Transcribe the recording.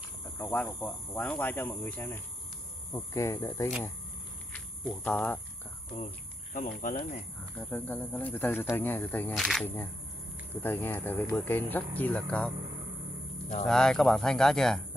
Cậu qua nó qua cho mọi người xem nè. Ok, đợi tí nha. Ủa to á. Ừ, có một con lớn nè. Cá lớn, cá lớn, cá lớn. Từ từ, từ từ nha, từ từ nha, từ từ nha. Từ từ nha, tại vì bờ kênh rất chi là cao. Rồi, các bạn thấy cá chưa?